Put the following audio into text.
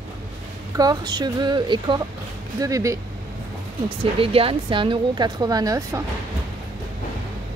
Corps, cheveux et corps de bébé. Donc c'est vegan, c'est 1,89 €.